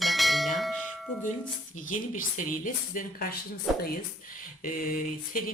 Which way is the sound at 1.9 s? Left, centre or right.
Left.